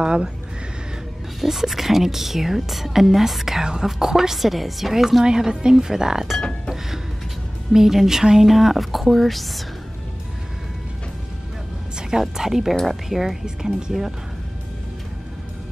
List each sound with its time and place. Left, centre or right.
0.0 s speech: right
1.4 s speech: centre
4.4 s a woman's voice: centre
5.2 s speech: right
7.7 s speech: centre
8.5 s a woman's voice: centre
12.2 s speech: centre
13.6 s speech: right